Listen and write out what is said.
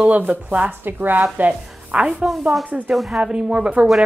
Of the plastic wrap that iPhone boxes don't have anymore, but for whatever